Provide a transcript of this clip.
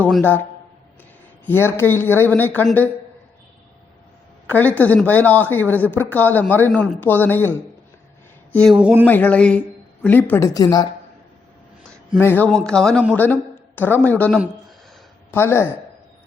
கொண்டார். இயற்கையில் இறைவனை கண்டு கழித்ததின் பயனாக இவரது பிற்கால மறைநூல் போதனையில் இவ்வுண்மைகளை வெளிப்படுத்தினார். மிகவும் கவனமுடனும் திறமையுடனும் பல.